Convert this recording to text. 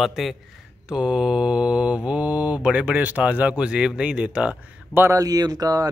बातें तो वो बड़े बड़े उस्ताज़ा को ज़ेब नहीं देता। बहरहाल ये उनका।